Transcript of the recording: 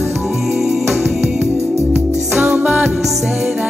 Believe. Did somebody say that?